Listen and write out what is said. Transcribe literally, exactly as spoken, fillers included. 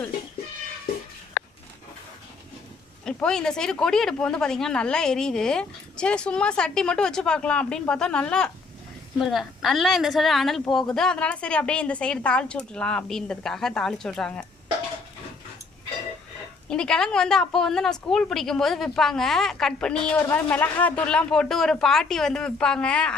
இப்போ இந்த சைடு கொடி அடுப்பு வந்து பார்த்திங்கன்னா நல்லா எரியுது. சரி சும்மா சட்டி மட்டும் வச்சு பார்க்கலாம் அப்படின்னு பார்த்தா நல்லா பாருங்க, நல்லா இந்த சைடு அனல் போகுது. அதனால சரி அப்படியே இந்த சைடு தாளிச்சு விட்றலாம் அப்படின்றதுக்காக தாளிச்சு விட்றாங்க. இந்த கிழங்கு வந்து அப்போ வந்து நான் ஸ்கூல் படிக்கும்போது விற்பாங்க. கட் பண்ணி ஒரு மாதிரி மிளகாத்தூள்லாம் போட்டு ஒரு பாட்டி வந்து விற்பாங்க.